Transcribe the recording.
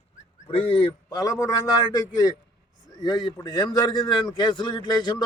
ఇప్పుడు ఈ పాలమూరు రంగారెడ్డికి ఇప్పుడు ఏం జరిగింది? నేను కేసులు ఇట్లా వేసిండో.